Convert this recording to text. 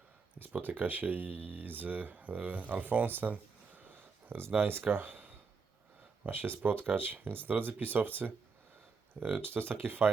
I spotyka się i z Alfonsem z Gdańska. Ma się spotkać. Więc drodzy pisowcy, czy to jest takie fajne?